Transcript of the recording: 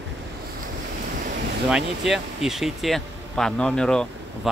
Звоните, пишите по номеру.